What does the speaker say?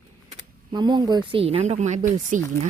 มะม่วงเบอร์4น้ำดอกไม้เบอร์4นะ